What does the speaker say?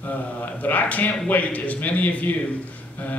But I can't wait, as many of you,